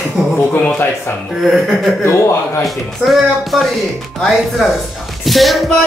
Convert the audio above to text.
僕も太一さんも。どうあがいても。それはやっぱりあいつらですか。1000倍。